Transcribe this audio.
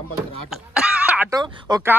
Auto ఒక.